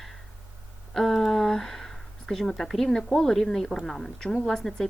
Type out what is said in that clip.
Скажімо так, рівне коло, рівний орнамент. Чому, власне, цей